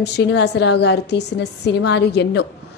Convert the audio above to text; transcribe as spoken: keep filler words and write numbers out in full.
శ్రీనివాసరావు గారు తీసిన సినిమాలు ఎన్నో.